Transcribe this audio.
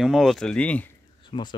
Tem uma outra ali. Deixa eu mostrar.